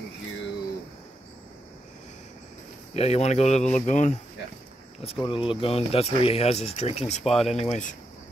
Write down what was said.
You. Yeah, you want to go to the lagoon? Yeah. Let's go to the lagoon. That's where he has his drinking spot anyways.